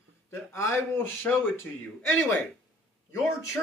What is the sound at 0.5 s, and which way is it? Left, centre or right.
Speech, left.